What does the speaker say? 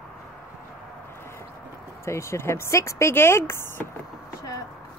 So you should have 6 big eggs.